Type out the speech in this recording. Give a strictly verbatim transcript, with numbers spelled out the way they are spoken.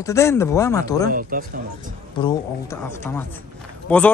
Oltida endi bu, ha, motori. Olti avtomat. Bir olti avtomat. Bozor.